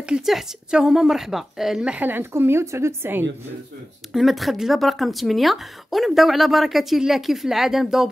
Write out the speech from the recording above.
لتحت حتى هما مرحبا. المحل عندكم 199، المدخل ديال الباب رقم 8. ونبداو على بركة الله كيف العادة، نبداو.